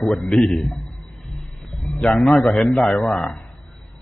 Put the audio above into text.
อวดดี อย่างน้อยก็เห็นได้ว่า